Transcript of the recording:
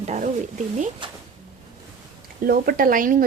అంటారు దీన్ని. లోపట లైనింగ్.